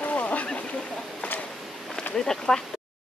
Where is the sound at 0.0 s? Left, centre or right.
Left.